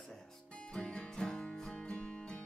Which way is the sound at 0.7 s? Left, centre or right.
Left.